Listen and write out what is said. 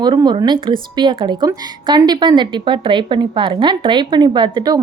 மொறு மொறுன்னு கிறிஸ்பியாக கிடைக்கும். கண்டிப்பாக இந்த டிப்பை ட்ரை பண்ணி பாருங்கள். ட்ரை பண்ணி பார்த்துட்டு.